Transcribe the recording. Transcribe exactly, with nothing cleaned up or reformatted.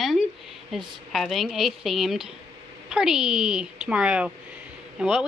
Is having a themed party tomorrow. And what we